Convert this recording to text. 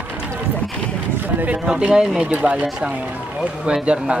Buti ngayon medyo balance lang yung weather na.